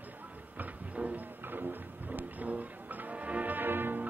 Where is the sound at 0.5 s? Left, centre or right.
Right.